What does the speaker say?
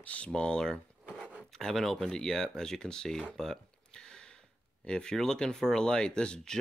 Smaller. I haven't opened it yet, as you can see, but if you're looking for a light, this